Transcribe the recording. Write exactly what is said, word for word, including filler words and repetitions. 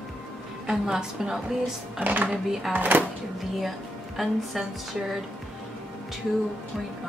And last but not least, I'm going to be adding the Uncensored two point oh.